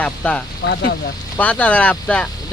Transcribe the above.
हप्ता. 5,000. 5,000 हप्ता.